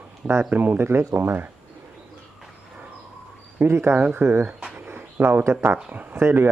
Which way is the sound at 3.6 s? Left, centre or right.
Right.